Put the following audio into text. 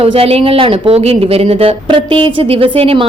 ശൗചാലയങ്ങളിലാണ് പോകേണ്ടി വരുന്നത്. പ്രത്യേകിച്ച് ദിവസേന.